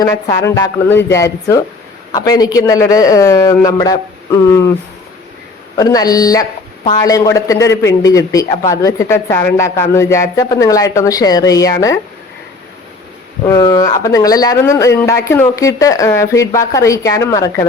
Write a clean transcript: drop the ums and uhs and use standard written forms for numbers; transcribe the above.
ഇങ്ങനെ അച്ചാറുണ്ടാക്കണമെന്ന് വിചാരിച്ചു. അപ്പോൾ എനിക്ക് ഇന്നലെ നമ്മുടെ ഒരു നല്ല പാളയംകുടത്തിന്റെ ഒരു പിണ്ടി കിട്ടി. അപ്പോൾ അത് വെച്ചിട്ട് അച്ചാറുണ്ടാക്കാമെന്ന് വിചാരിച്ചു. അപ്പം നിങ്ങളായിട്ടൊന്ന് ഷെയർ ചെയ്യാണ്. അപ്പം നിങ്ങളെല്ലാവരും ഒന്ന് ഉണ്ടാക്കി നോക്കിയിട്ട് ഫീഡ്ബാക്ക് അറിയിക്കാനും മറക്കരുത്.